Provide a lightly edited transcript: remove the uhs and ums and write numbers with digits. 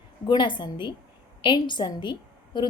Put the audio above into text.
ಗುಣಸಂಧಿ, ಎಣ್ಸಂಧಿ.